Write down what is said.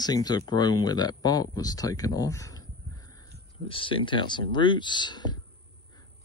Seem to have grown where that bark was taken off. It's sent out some roots.